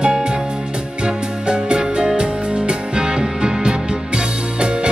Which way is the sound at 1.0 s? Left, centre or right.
Right.